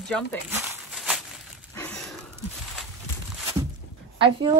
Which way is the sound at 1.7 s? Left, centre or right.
Centre.